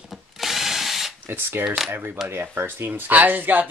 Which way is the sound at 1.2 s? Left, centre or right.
Right.